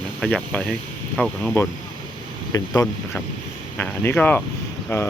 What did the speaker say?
นะขยับไปให้เท่ากับข้างบน เป็นต้นนะครับอันนี้ก็